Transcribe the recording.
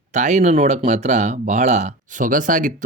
ತಾಯಿನ ನೋಡಕ್ ಮಾತ್ರ ಬಹಳ ಸೊಗಸಾಗಿತ್ತು.